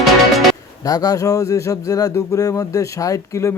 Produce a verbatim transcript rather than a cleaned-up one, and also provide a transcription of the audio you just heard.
ঢাকাসহ যেসব জেলায় দুপুরের মধ্যে ষাট কিলোমিটার।